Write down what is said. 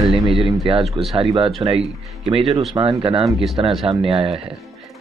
ने मेजर इम्तियाज़ को सारी बात सुनाई कि मेजर उस्मान का नाम किस तरह सामने आया है।